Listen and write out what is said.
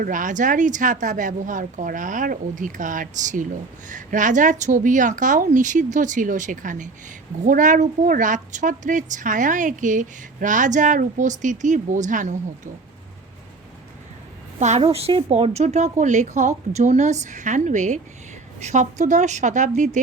রাজারই ছাতা ব্যবহার করার অধিকার ছিল। রাজার ছবি আঁকাও নিষিদ্ধ ছিল সেখানে। ঘোড়ার উপর রাজছত্রের ছায়া এঁকে রাজার উপস্থিতি বোঝানো হতো। পারস্যের পর্যটক ও লেখক জোনাস হ্যানওয়ে সপ্তদশ শতাব্দীতে।